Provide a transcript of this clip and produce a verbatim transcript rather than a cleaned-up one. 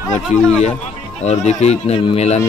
बची हुई है। और देखिए इतना मेला में।